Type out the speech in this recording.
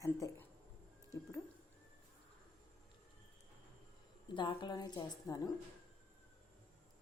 అంతే. ఇప్పుడు దాకలోనే చేస్తున్నాను.